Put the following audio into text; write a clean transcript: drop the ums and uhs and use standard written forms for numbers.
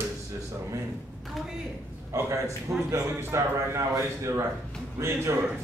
It's just so many. Go ahead. Okay, so who's done? We can start right now while they still writing. Read yours.